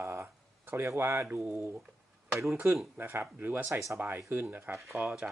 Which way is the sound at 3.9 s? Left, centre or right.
Right.